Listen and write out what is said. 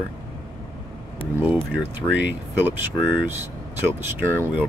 Remove your 3 Phillips screws, tilt the steering wheel